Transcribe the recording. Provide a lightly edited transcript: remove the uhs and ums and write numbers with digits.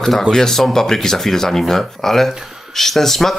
Tak, jest, są papryki za chwilę za nim, nie? Ale ten smak.